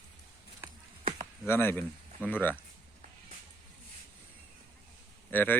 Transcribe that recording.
জানাইবেন বন্ধুরা। এটা।